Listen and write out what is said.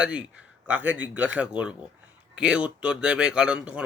কাকে জিজ্ঞাসা করব, কে উত্তর দেবে? কারণ তখন।